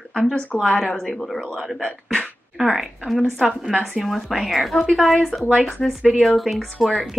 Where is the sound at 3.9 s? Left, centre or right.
Centre.